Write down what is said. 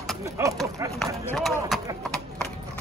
No.